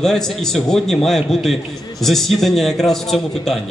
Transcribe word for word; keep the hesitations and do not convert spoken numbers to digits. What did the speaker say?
І сьогодні має бути засідання якраз в цьому питанні.